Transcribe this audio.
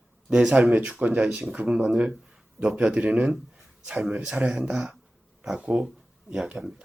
내 삶의 주권자이신 그분만을 높여드리는 삶을 살아야 한다라고 이야기합니다.